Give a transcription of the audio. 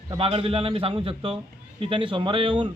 तर बागड बिल्लांना मी सांगू शकतो की त्यांनी सोमवारी येऊन.